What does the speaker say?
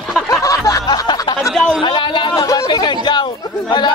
Ala, ala, ala, bantay kang Jaw. Ala.